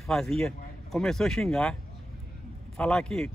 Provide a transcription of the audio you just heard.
Fazia. Começou a xingar, falar que.